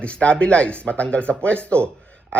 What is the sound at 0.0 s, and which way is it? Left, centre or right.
Speech, left.